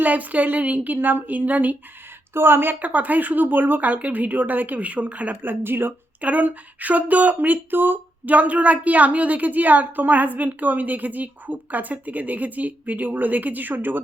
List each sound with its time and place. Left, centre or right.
0.0 s speech: right
0.9 s speech: right
2.3 s speech: right
2.7 s speech: right
5.4 s speech: right
6.2 s speech: right